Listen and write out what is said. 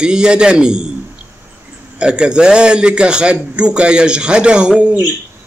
في دمي، أكذلك خدك يجحده؟